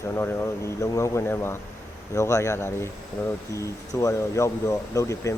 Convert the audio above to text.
ဆိုတော့ကျွန်တော်တို့ဒီလုပ်ငန်းခွင်ထဲမှာရောဂါရတာတွေကျွန်တော်တို့ဒီချို့ကတော့ရောက်ပြီးတော့လုပ်တွေပင်။